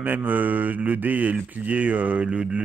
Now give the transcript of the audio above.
Même le dé et le plier le